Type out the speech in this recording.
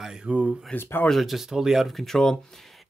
Who his powers are just totally out of control.